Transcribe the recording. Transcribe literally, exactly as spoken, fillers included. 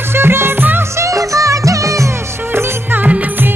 সুরে বাঁশি বাজে শুনি কান।